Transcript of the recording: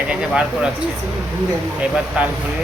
একে একে বার করাচ্ছে। এবার তালফুলি।